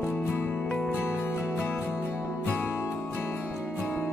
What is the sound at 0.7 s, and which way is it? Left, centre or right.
Music, centre.